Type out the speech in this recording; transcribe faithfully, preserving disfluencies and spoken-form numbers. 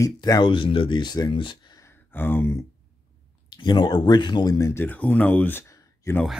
eight thousand of these things, um, you know, originally minted. Who knows, you know,